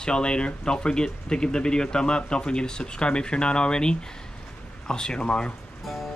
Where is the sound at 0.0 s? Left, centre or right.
Left.